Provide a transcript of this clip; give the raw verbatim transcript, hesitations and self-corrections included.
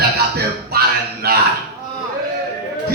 দেখাতে পারেন নাই।